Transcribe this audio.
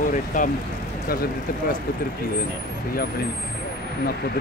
Говорить, там, каже, ДТП з потерпілим. То я, блін, на.